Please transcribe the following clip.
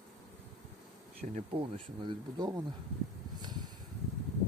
Ще не повністю, але відбудована.